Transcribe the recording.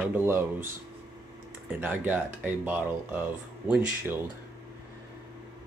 To Lowe's and I got a bottle of windshield.